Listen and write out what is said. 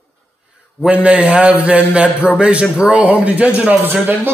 When they have then that probation, parole, home detention officer that looks